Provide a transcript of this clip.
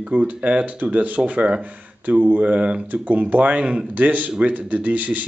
Could add to that software to combine this with the DCC.